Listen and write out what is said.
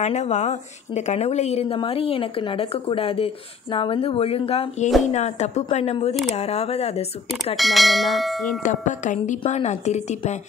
கனவா? இந்த கனவுல இருந்த மாதிரி எனக்கு நடக்கக்கூடாது. நான் வந்து ஒழுங்காக இனி நான் தப்பு பண்ணும்போது யாராவது அதை சுட்டி காட்டினாங்கன்னா என் தப்பை கண்டிப்பாக நான் திருத்திப்பேன்.